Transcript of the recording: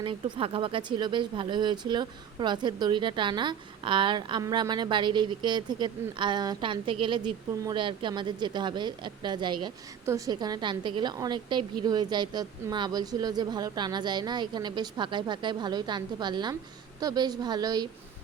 একটু ফাঁকা ফাঁকা ছিল, বেশ ভালোই হয়েছিল রথের দড়িটা টানা। আর আমরা মানে বাড়ির এইদিকে থেকে টানতে গেলে জিতপুর মোড়ে আর কি আমাদের যেতে হবে একটা জায়গায়, তো সেখানে টানতে গেলে অনেকটাই ভিড় হয়ে যায়। তো মা বলছিল যে ভালো টানা যায় না, এখানে বেশ ফাঁকায় ফাঁকায় ভালোই টানতে পারলাম, তো বেশ ভালোই।